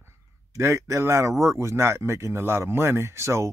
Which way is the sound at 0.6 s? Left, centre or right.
Right.